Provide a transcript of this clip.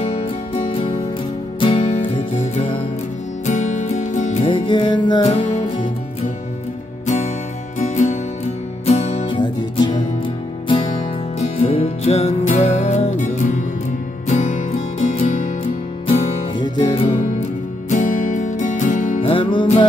그대가 내게 남긴 것 차디찬 술잔과 눈물 이대로 아무 말.